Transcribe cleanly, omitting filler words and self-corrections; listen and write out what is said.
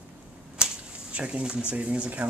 Checkings and savings accounts.